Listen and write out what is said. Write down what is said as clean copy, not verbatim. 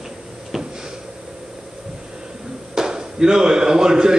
You know, I want to tell